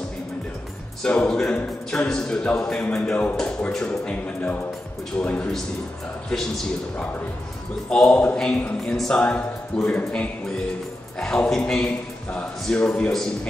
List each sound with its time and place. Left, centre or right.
1.0 s a man's voice: centre
3.0 s a man's voice: left
3.3 s a man's voice: centre
7.9 s a man's voice: centre